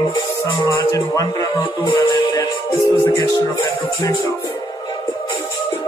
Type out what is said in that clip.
Some margin, 1 run or 2 run, and then this was the gesture of Andrew Flintoff.